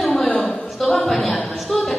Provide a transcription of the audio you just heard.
Думаю, что вам понятно, что